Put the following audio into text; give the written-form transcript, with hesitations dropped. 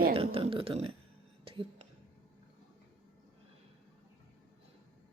ต้องดูตรงนี้ ทึบ